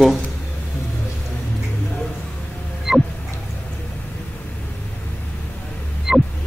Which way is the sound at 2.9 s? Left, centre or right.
Centre.